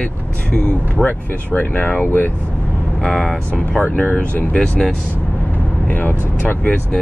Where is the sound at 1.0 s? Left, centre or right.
Left.